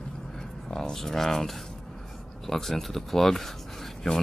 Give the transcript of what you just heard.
Follows around, plugs into the plug. You want